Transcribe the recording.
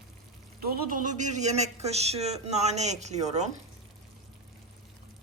Dolu dolu bir yemek kaşığı nane ekliyorum.